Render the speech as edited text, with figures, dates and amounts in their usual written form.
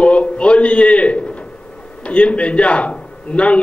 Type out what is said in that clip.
Au lieu yimɓe njaha nannga.